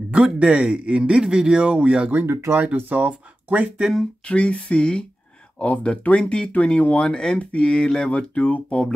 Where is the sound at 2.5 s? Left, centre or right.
Right.